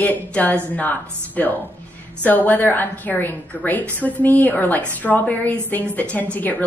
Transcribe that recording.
It does not spill. So whether I'm carrying grapes with me or like strawberries, things that tend to get really